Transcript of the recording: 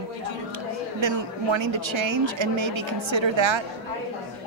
Been wanting to change and maybe consider that.